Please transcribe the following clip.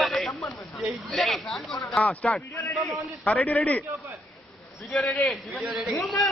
Start. Ready ready. Video ready.